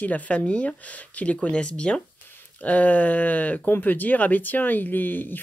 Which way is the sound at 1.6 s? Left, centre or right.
Left.